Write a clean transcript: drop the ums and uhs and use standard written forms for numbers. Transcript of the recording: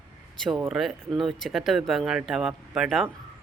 ചോറ്. ഇന്ന് ഉച്ചക്കത്തെ വിഭവങ്ങൾ കേട്ടോ. പപ്പടം.